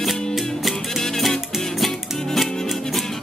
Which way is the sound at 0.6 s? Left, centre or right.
Centre.